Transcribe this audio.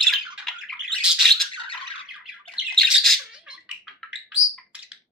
(no speech)